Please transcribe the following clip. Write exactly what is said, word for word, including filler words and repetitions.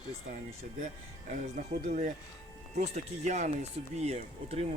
Пристанище, де е, знаходили просто кияни собі, отримували.